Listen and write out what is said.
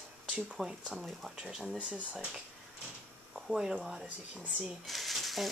2 points on Weight Watchers, and this is like quite a lot, as you can see. And